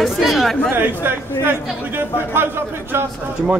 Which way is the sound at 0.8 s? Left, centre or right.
Right.